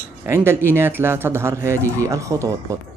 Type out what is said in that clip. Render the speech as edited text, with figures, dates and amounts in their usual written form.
عند الإناث لا تظهر هذه الخطوط.